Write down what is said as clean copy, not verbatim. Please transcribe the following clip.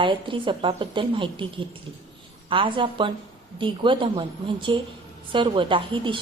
गायत्री जपाबद्दल माहिती घेतली. आज आपण दिग्वदमन म्हणजे सर्व दाही दिशा.